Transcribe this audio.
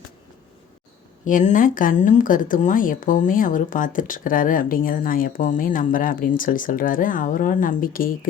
என்ன கண்ணும் கருத்துமாக எப்போவுமே அவர் பார்த்துட்ருக்கிறாரு அப்படிங்கிறத நான் எப்போவுமே நம்புகிறேன் அப்படின்னு சொல்லி சொல்கிறாரு. அவரோட நம்பிக்கைக்கு.